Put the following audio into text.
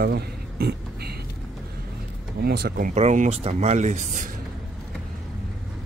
Vamos a comprar unos tamales.